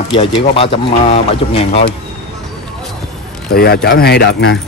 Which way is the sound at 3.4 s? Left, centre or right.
Left.